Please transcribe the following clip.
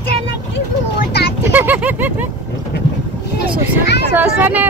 শ্মশানে।